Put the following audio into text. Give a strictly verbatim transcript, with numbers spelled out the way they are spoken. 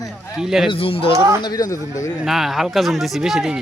Clear. Zoom দেওয়া না, video zoom দেওয়া। না, হালকা জুম দিছি, বেশি দিইনি।